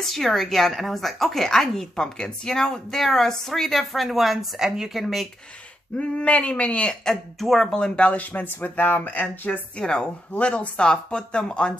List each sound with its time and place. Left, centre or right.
0.0 s a woman's voice: centre
5.9 s speech: left
7.1 s a woman's voice: centre
7.7 s speech: centre
9.8 s a woman's voice: centre